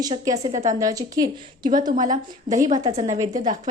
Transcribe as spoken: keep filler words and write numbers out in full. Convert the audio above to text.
शक्य असेल तर तांदळाची खीर किंवा तुम्हाला दही भाताचा नैवेद्य दाखवा.